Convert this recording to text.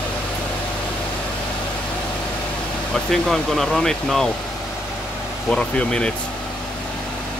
I think I'm gonna run it now for a few minutes.